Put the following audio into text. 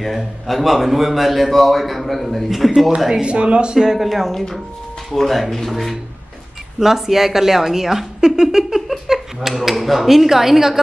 अगवा मैनू मैं ले तो आओ, कैमरा कर लगी। कॉल है। ठीक से लासी आए कर ले आऊंगी। कॉल है। लासी आए कर ले आऊंगी यार। इनका।